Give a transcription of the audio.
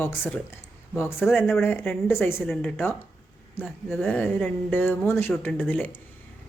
Boxer തന്നെ ഇവിടെ രണ്ട് സൈസിലുണ്ട് കേട്ടോ. ഇത് 2-3 ഷൂട്ടുണ്ട് ഇതിൽ.